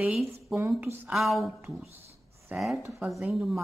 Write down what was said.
6 pontos altos, certo? Fazendo